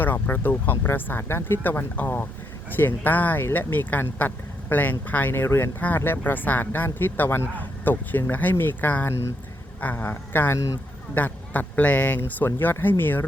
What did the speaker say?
กรอบประตูของปราสาทด้านทิศตะวันออกเฉียงใต้และมีการตัดแปลงภายในเรือนธาตุและปราสาทด้านทิศตะวันตกเฉียงเหนือให้มีการดัดตัดแปลงส่วนยอดให้มี